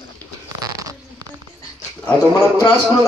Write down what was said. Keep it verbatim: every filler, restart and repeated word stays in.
आता मला त्रास कुणाला?